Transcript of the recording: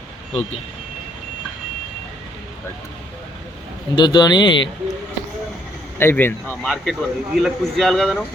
Okay, ఇంతతోని అయిపోయింది. Market వీళ్ళకి కృషి చేయాలి కదా నువ్వు.